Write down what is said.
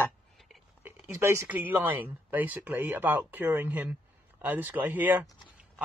He's basically lying, basically, about curing him. This guy here.